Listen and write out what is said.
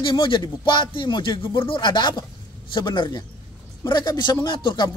Mau jadi bupati, mau jadi gubernur, ada apa sebenarnya? Mereka bisa mengatur kampung.